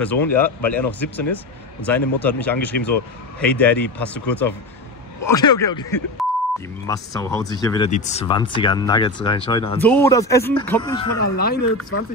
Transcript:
Person, ja, weil er noch 17 ist. Und seine Mutter hat mich angeschrieben so, hey Daddy, passt du kurz auf. Okay. Die Mastsau haut sich hier wieder die 20er Nuggets rein. Schau ihn an. So, das Essen kommt nicht von alleine. 20.